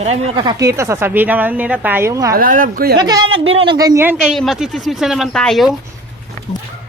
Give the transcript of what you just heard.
Marami makakakita, sasabihin naman nila tayo nga. Alam ko yan. Huwag ka nga magbiro ng ganyan, kay matsitsismis na naman tayo.